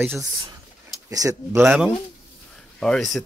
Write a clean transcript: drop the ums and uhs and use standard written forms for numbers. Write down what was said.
Is it Blenheim or is it